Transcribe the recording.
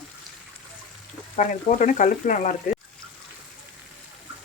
பாருங்கள், இது போட்டோன்னே கலர்ஃபுல்லாக நல்லாயிருக்கு.